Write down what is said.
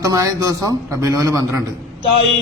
ദിവസം റബീഉൽ അവ്വൽ 12.